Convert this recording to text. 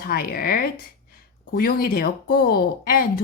Hired. 고용이 되었고 and.